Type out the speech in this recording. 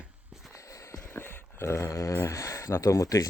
На тому тижні.